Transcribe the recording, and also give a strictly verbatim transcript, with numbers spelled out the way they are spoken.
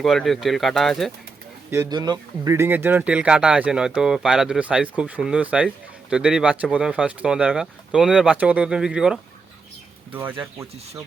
কোয়ালিটির টেল কাটা আছে, এর জন্য ব্রিডিংয়ের জন্য টেল কাটা আছে, নয়তো পায়রা দুটো সাইজ খুব সুন্দর সাইজ। তোদেরই বাচ্চা প্রথমে ফার্স্ট তোমাদের দেখা। তো বন্ধুদের বাচ্চা কত করে তুমি বিক্রি করো? দু হাজার পঁচিশশো।